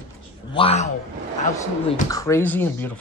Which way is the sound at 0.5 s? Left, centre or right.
Centre.